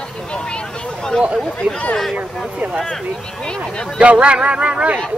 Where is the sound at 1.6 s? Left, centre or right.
Right.